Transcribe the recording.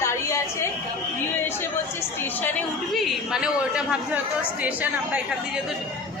দাঁড়িয়ে আছে। রিও এসে বলছে স্টেশনে উঠবি, মানে ওটা ভাবছে হয়তো স্টেশন, আমরা এখান থেকে যেহেতু।